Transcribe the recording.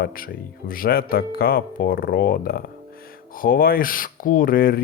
Вже така порода. Ховай шкури.